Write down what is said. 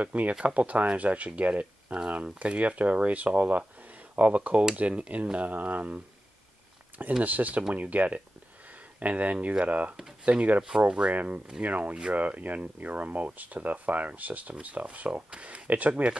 Took me a couple times to actually get it, because you have to erase all the codes in the system when you get it, and then you gotta program, you know, your remotes to the firing system and stuff. So it took me a